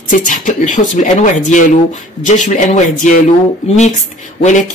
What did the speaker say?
تيتحط الحوت بالانواع ديالو، الدجاج بالانواع ديالو، mixte، ولكن.